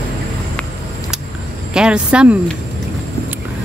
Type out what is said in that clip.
Kersem.